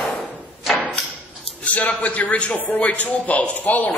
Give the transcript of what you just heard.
Is set up with the original four-way tool post, follow